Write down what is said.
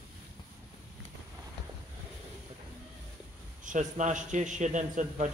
16 720.